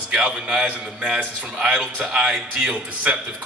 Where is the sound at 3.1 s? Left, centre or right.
Right.